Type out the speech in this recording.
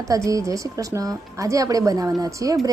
માતાજી, જય શ્રી કૃષ્ણ. આજે આપણે બનાવવાના છીએ.